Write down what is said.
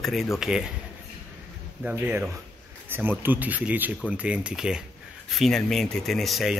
Credo che davvero siamo tutti felici e contenti che finalmente te ne sei.